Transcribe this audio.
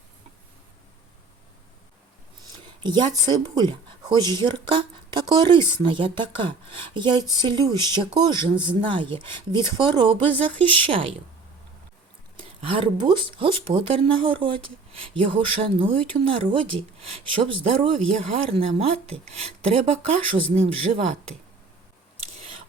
Я цибуля, хоч гірка, та корисна я така. Я й цілюща, кожен знає, від хвороби захищаю. Гарбуз – господар на городі, його шанують у народі. Щоб здоров'я гарне мати, треба кашу з ним вживати.